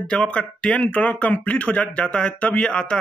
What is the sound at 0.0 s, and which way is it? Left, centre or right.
Speech, centre.